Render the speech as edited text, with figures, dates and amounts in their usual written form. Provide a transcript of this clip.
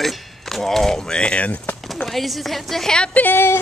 Oh, man. Why does this have to happen?